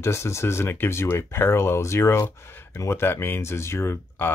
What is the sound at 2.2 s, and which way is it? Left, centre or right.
Speech, left.